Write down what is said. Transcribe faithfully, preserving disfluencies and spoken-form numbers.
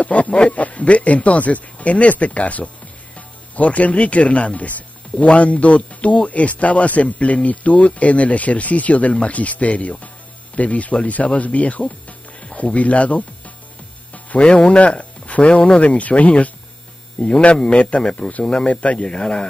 Hombre, ve, entonces, en este caso, Jorge Enrique Hernández, cuando tú estabas en plenitud en el ejercicio del magisterio, ¿te visualizabas viejo? ¿Jubilado? Fue una, fue uno de mis sueños y una meta, me produjo una meta llegar a,